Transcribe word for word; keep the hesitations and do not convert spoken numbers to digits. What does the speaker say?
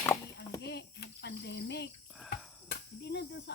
Si Angge, nag-pandemic. Hindi na doon sa